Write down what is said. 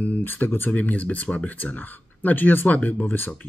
Z tego co wiem, niezbyt słabych cenach. Znaczy ja słabych, bo wysokich.